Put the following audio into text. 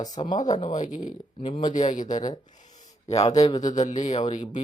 ಸಮಾಧಾನವಾಗಿ ನೆಮ್ಮದಿಯಾಗಿದ್ದಾರೆ. ಯಾವುದೇ ವಿಧದಲ್ಲಿ ಅವರಿಗೆ.